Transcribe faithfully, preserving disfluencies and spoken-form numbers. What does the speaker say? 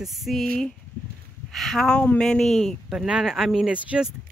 To see how many banana, I mean, it's just